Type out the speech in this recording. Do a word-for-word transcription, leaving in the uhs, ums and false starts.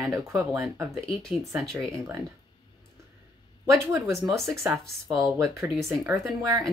Equivalent of the eighteenth century England. Wedgwood was most successful with producing earthenware and